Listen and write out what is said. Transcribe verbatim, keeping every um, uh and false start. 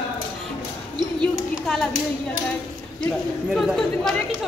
ये ये ये काला भी हो गया। ये कुछ कुछ दिन बाद।